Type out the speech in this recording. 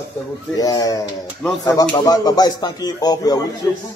Yeah. Not Baba is thanking you all for your wishes.